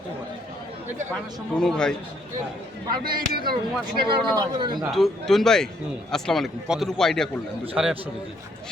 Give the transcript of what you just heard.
টুনু ভাই। তুন ভাই, আসসালামু আলাইকুম। কতটুকু আইডিয়া করলেন? 850 কেজি।